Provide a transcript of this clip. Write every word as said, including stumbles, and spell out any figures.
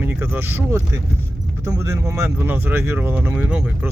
Мені казала, що ти? Потім в один момент вона зреагувала на мою ногу і просто.